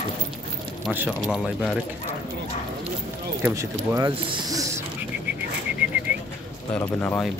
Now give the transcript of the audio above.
ما شاء الله، الله يبارك. كبشة بواز طيرة بنا رايب.